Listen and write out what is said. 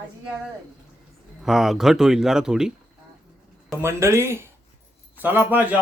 हा घट होईल जरा थोडी. मंडळी, चला पा.